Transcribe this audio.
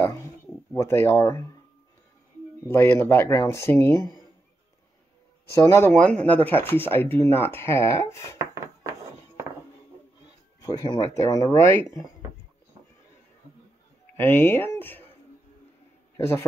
What they are. Lay in the background singing. So another one, another Tatis I do not have. Put him right there on the right. And here's a